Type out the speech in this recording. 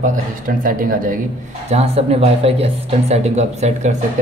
पास assistant setting आ जाएगी, जहाँ से अपने वाईफाई की असिस्टेंट सेटिंग को आप सेट कर सकते हैं।